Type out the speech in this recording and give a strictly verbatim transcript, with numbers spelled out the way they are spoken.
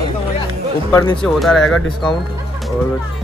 ऊपर नीचे होता रहेगा डिस्काउंट। और।